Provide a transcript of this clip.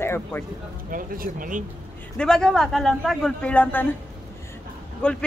Airport. Di ba gawa ka lang ta? Gulpi lang ta na. Gulpi.